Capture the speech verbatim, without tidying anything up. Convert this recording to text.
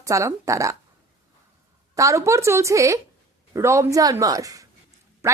চালান তারা। তার উপর চলছে রমজান মাস।